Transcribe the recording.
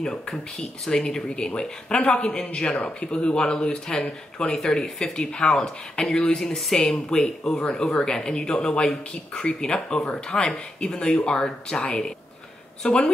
compete, so they need to regain weight. But I'm talking in general, people who want to lose 10, 20, 30, 50 pounds, and you're losing the same weight over and over again, and you don't know why you keep creeping up over time, even though you are dieting. So when we